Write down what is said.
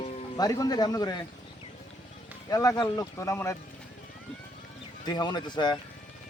বাড়ি কোন জায়গায়? এমন করে এলাকার লোক তো না মনে হয়, দেখা মনে হইতেছে।